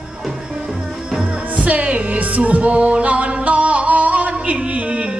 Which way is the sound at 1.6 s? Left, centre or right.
Right.